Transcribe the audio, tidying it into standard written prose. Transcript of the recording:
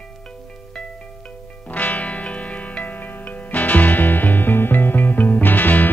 (no speech)